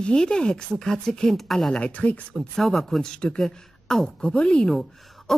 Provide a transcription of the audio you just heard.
Jede Hexenkatze kennt allerlei Tricks und Zauberkunststücke, auch Gobolino.